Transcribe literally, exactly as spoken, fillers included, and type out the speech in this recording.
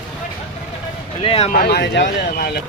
એટલે આમાં મારે જવા દે મારે.